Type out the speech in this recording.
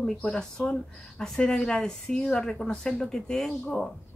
Mi corazón a ser agradecido, a reconocer lo que tengo.